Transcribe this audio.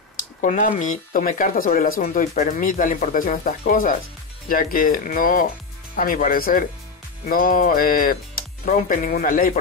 Konami tome cartas sobre el asunto y permita la importación de estas cosas, ya que no, a mi parecer, no rompe ninguna ley.